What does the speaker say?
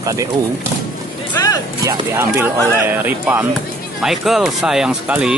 KDU. Ya, diambil oleh Ripan. Michael sayang sekali.